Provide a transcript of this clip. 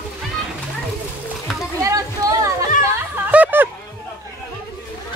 Vieron toda la caja.